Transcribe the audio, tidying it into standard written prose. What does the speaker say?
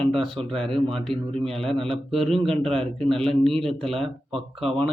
கன்றா சொல்கிறாரு மாட்டின் உரிமையாளர். நல்லா பெருங்கன்றாக இருக்குது, நல்ல நீளத்தில் பக்காவான.